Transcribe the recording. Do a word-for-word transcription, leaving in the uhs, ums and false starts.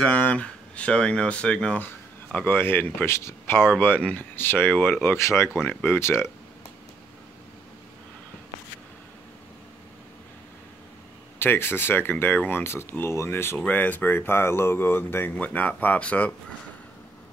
On, showing no signal. I'll go ahead and push the power button, show you what it looks like when it boots up. Takes a second there once a little initial Raspberry Pi logo and thing whatnot pops up.